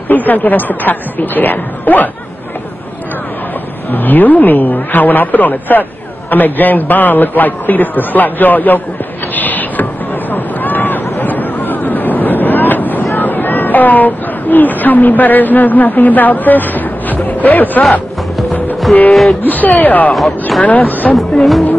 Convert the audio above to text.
Please don't give us the tux speech again. What? You mean how when I put on a tux, I make James Bond look like Cletus the Slack-Jawed Yokel? Oh, please tell me Butters knows nothing about this. Hey, what's up? Did you say Alterna something?